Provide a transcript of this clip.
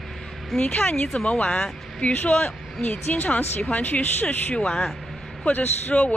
你看你怎么玩？比如说你经常喜欢去市区玩，或者是说我。